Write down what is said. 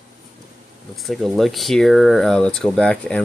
Let's take a look here. Let's go back, and